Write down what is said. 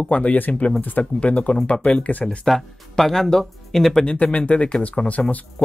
Cuando ella simplemente está cumpliendo con un papel que se le está pagando, independientemente de que desconocemos.